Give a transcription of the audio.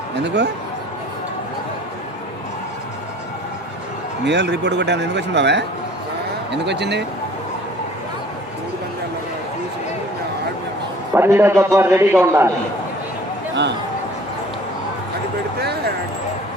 ఎందుకు మీ వాళ్ళు రిపోర్ట్ కొట్టాను? ఎందుకు వచ్చింది బాబా? ఎందుకు వచ్చింది? 12వ జత వారు రెడీగా ఉండాలి. అది పెడితే.